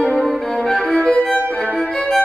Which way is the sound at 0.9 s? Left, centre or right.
Left.